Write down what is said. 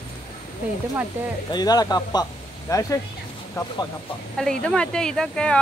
ഇത് മറ്റേ ഇതാണ് കപ്പ. കപ്പ കപ്പ. അല്ല, ഇത് മറ്റേ ഇതൊക്കെ.